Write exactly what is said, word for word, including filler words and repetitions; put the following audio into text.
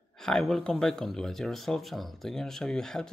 Hi, welcome back on Do It Yourself channel. Today I'm going to show you how to